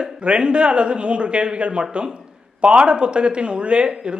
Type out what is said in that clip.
2 அல்லது 3 கேள்விகள் மட்டும் பாட புத்தகத்தின் உள்ளே இருந்து.